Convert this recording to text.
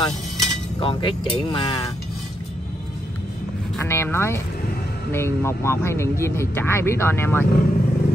Còn cái chuyện mà anh em nói niền 11 hay niền zin thì chả ai biết đâu anh em ơi.